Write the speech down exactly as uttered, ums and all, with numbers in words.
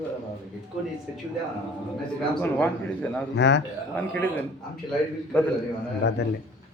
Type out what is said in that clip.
कोणी सचिव द्या म्हणा, नाही तर पण वानखेडेच आहे ना अजून? हा. वानखेडेच आहे ना? आमची लाईट बिल बदलली म्हणा. बदलले.